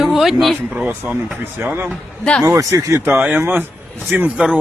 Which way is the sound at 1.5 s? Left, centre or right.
Right.